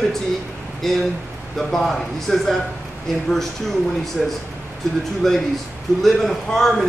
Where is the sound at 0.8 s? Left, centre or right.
Centre.